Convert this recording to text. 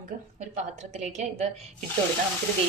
നമുക്ക് ഒരു പാത്രത്തിലേക്ക് ഇത് ഇട്ട് കൊടുക്കാം. നമുക്കിത്.